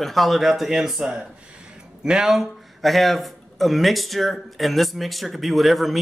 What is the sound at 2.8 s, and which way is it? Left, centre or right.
Speech, centre.